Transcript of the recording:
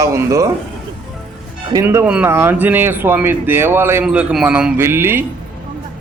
ఉందో. క్రింద ఉన్న ఆంజనేయ స్వామి దేవాలయంలోకి మనం వెళ్ళి.